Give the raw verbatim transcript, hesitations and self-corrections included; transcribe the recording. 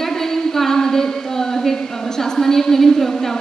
त्या ट्रेनिंग काळामध्ये हे शासनाने एक नवीन प्रयोग त्या.